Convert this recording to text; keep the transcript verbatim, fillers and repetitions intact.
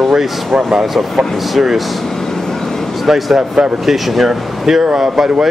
Race front mount. It's a fucking serious. It's nice to have fabrication here. Here, uh, by the way.